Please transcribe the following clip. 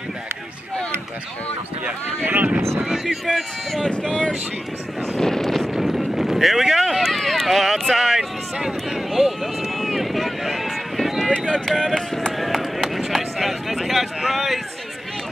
Back east, he's been doing West Coast. Yeah. Good defense. Come on, Stars. Jeez. Here we go. Oh, outside. Oh, that was a Way to go, Travis. Nice catch, Bryce.